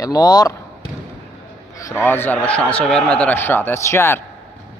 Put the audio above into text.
Elnur. Büşra zərbə şansı vermədi Rəşad. Əsgər.